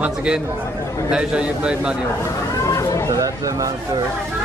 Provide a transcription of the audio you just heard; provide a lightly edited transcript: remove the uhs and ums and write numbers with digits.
Once again, Asia, you've made money off. So that's the amount of.